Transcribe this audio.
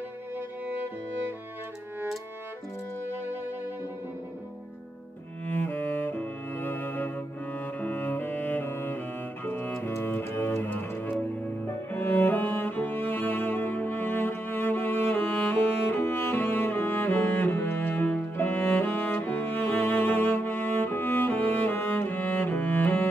(no speech)